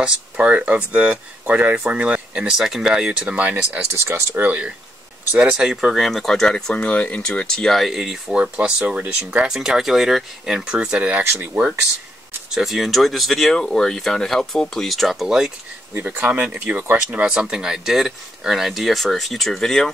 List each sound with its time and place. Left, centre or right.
0.0 s speech: centre
3.9 s speech: right
4.4 s speech: centre
9.5 s speech: centre
12.4 s speech: centre
15.9 s speech: right; by 19.9 s centre